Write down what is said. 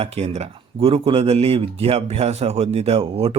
ಕೇಂದ್ರ. ಗುರುಕುಲದಲ್ಲಿ ವಿದ್ಯಾಭ್ಯಾಸ ಹೊಂದಿದ.